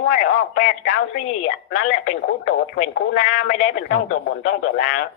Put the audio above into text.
หวยออก894อ่ะนั่นแหละเป็นคู่โตดเป็นคู่หน้าไม่ได้เป็นต้องตัวบนต้องตัวล่าง